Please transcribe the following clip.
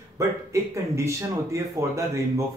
But एक condition होती है for the rainbow.